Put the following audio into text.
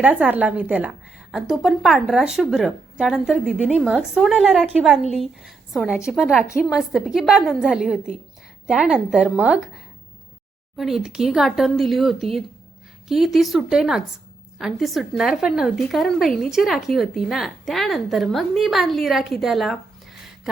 चारला मी त्याला आणि तो पण पांढरा शुभ्र. त्यानंतर दिदीने मग सोन्याला राखी बांधली. सोन्याची पण राखी मस्तपैकी बांधून झाली होती. त्यानंतर मग पण इतकी गाठण दिली होती की ती सुटेनाच आणि ती सुटणार पण नव्हती, कारण बहिणीची राखी होती ना. त्यानंतर मग मी बांधली राखी त्याला.